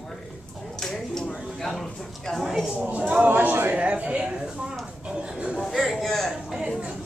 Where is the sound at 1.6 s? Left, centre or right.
Centre.